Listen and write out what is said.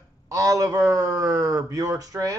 Oliver Bjorkstrand.